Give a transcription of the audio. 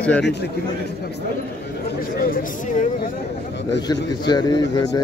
الكساري. العجل الكساري.